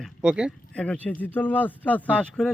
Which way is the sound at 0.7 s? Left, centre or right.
Left.